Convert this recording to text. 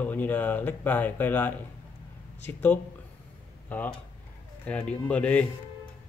Như là lách bài quay lại, stop. Đó, đây là đĩa MD.